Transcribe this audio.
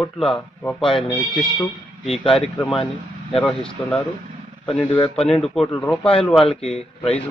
కోట్ల రూపాయలను వెచ్చిస్తూ ఈ కార్యక్రమాన్ని నిర్వహిస్తున్నారు. 12 కోట్ల రూపాయలు వాళ్ళకి ప్రైజ్.